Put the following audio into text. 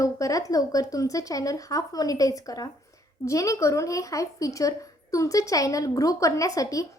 लवकरात लवकर तुमचं channel half monetise करा, जेणेकरून हे हाईप फीचर तुमचं चॅनल ग्रो करण्यासाठी.